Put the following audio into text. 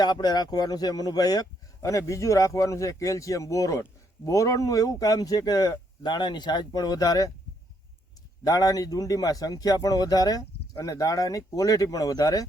આપણે રાખવાનું છે મનુભાઈ એક, અને બીજું રાખવાનું છે કેલ્શિયમ બોરોન. બોરોનનું એવું કામ છે કે દાણાની સાઇઝ પણ વધારે, દાણાની ડુંડીમાં સંખ્યા પણ વધારે અને દાણાની ક્વોલિટી પણ વધારે.